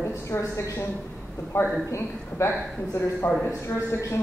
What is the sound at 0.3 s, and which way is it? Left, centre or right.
Speech, left.